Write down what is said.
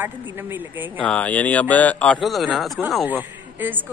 8 दिन मिल गए हैं। हाँ, यानी अब 8 को लगना स्कूल ना होगा। इसको।